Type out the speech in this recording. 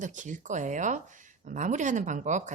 더 길 거예요. 마무리하는 방법.